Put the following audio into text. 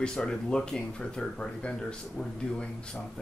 We started looking for third-party vendors that were doing something.